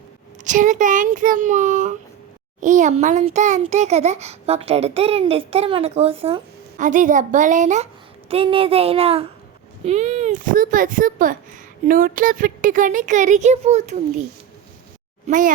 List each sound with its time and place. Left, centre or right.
0.4 s a child's voice: right
15.3 s a child's voice: right